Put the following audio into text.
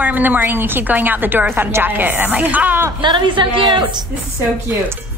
Warm in the morning, you keep going out the door without a jacket. And I'm like, oh, that'll be so cute. This is so cute.